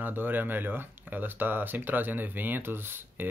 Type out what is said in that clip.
Dora é a melhor. Ela está sempre trazendo eventos.